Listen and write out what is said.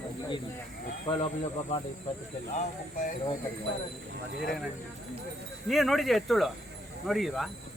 30 లోపల చెప్పమాట, 20 20. ನೀವು ನೋಡಿದ್ಯಾ ಎತ್ತುಳು? ನೋಡಿದೀವಾ?